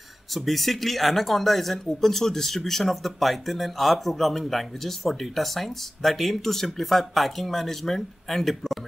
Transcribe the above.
So basically, Anaconda is an open source distribution of the Python and R programming languages for data science that aim to simplify packing management and deployment.